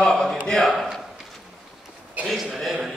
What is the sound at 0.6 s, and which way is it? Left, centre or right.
Speech, centre.